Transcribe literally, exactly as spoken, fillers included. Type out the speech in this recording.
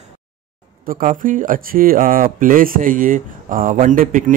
तो काफ़ी अच्छी प्लेस है ये one day picnic.